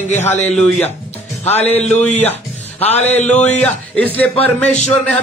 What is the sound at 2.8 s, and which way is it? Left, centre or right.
Speech, left.